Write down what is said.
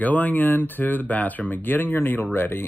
Going into the bathroom and getting your needle ready.